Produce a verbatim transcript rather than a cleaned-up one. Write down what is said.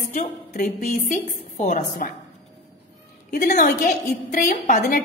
Two three P six four S one. ഇതിൽ നോക്കിയേ, ഇത്രയും പതിനെട്ട്.